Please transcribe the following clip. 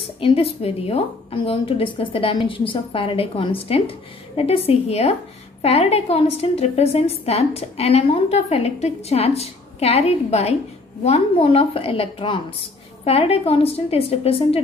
In this video, I am going to discuss the dimensions of Faraday constant. Let us see here. Faraday constant represents that an amount of electric charge carried by 1 mole of electrons. Faraday constant is represented